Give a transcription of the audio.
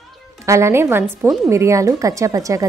అలానే 1 స్పూన్ మిరియాలు కచ్చా పచ్చాగా.